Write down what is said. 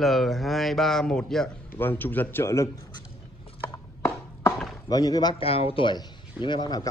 L231 nhá. Vâng, trục giật trợ lực. Vâng, những cái bác cao tuổi, những cái bác nào cao.